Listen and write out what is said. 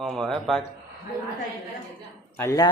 હવે પાક. અલ્યા.